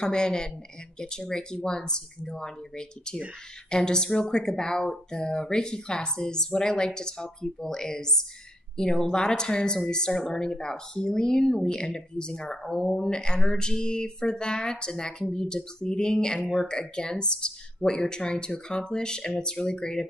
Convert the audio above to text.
Come in and get your Reiki 1 so you can go on to your Reiki 2. And just real quick about the Reiki classes, what I like to tell people is, a lot of times when we start learning about healing, we end up using our own energy for that, and that can be depleting and work against what you're trying to accomplish. And what's really great